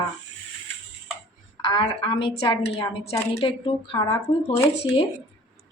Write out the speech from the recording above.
আর আমের চাটনি, আমের চাটনিটা একটু খারাপই হয়েছে।